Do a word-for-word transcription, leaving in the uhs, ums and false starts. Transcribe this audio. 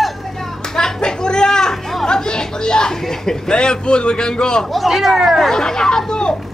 Kape Korea! Kape Korea! They have food, we can go. Dinner!